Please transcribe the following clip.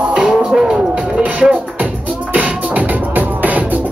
Oh, il est chaud.